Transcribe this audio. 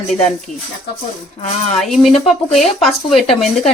దానికి. ఈ మినపప్పుకి పసుపు పెట్టాము, ఎందుకంటే.